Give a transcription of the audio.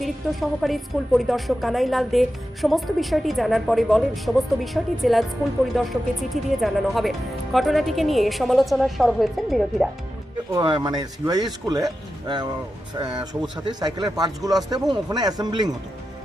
অতিরিক্ত সহকারী স্কুল পরিদর্শক কানাইলাল দে সমস্ত বিষয়টি জানার পরে বলেন, সমস্ত বিষয়টি জেলা স্কুল পরিদর্শককে চিঠি দিয়ে জানানো হবে। ঘটনাটিকে নিয়ে সমালোচনার সরব হয়েছেন বিরোধীরা। মানে সিওয়াই স্কুলে সবুজ সাথী সাইকেলের পার্টসগুলো আসতো এবং ওখানে অ্যাসেম্বলিং হতো।